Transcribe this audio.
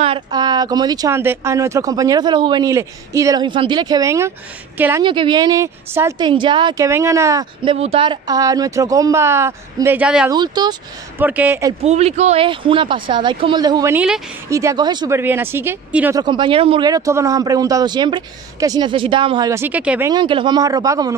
A, como he dicho antes, a nuestros compañeros de los juveniles y de los infantiles que vengan, que el año que viene salten ya, que vengan a debutar a nuestro comba de ya de adultos, porque el público es una pasada, es como el de juveniles y te acoge súper bien, así que, y nuestros compañeros murgueros todos nos han preguntado siempre que si necesitábamos algo, así que que vengan, que los vamos a arropar como nunca.